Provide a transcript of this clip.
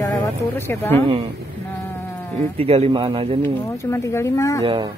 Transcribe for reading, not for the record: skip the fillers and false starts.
Lewat turus ya, Bang. Nah. Ini 35-an aja nih. Oh, cuma 35. Ya.